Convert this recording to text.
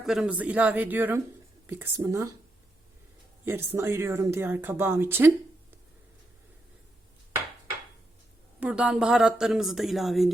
Yapraklarımızı ilave ediyorum bir kısmını. Yarısını ayırıyorum diğer kabağım için. Buradan baharatlarımızı da ilave ediyorum.